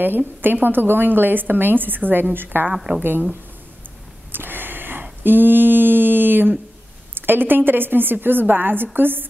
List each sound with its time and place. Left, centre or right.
0.4 s a woman's voice: right
2.7 s speech: centre
4.3 s a sound: right
5.2 s a woman's voice: right